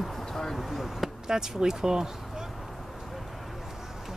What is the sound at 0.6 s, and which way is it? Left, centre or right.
Speech, centre.